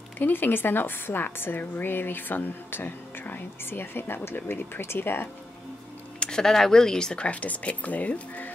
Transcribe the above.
The only thing is they're not flat, so they're really fun to try. You see, I think that would look really pretty there. For that I will use the Crafter's Pick glue.